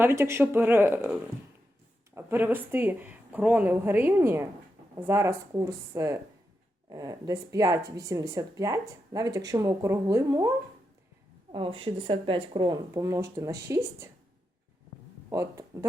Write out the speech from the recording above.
Навіть якщо перевести крони в гривні, зараз курс десь 5,85, навіть якщо ми округлимо 65 крон помножити на 6, от, до